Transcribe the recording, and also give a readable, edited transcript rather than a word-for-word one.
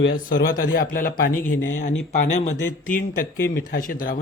सर्वात आधी आपल्याला पाणी घेणे आहे आणि पाण्यामध्ये 3% मिठाचे द्रावण.